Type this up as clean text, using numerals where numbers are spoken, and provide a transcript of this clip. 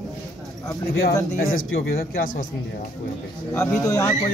Application दिए। SSP officer क्या आश्वासन दिया आपको यहाँ पे? अभी तो यहाँ कोई।